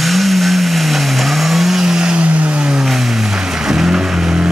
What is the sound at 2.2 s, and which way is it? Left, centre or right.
Vehicle, right.